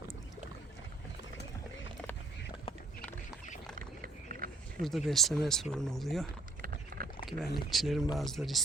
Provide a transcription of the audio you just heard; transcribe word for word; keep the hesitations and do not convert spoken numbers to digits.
Burada besleme sorunu oluyor. Güvenlikçilerin bazıları.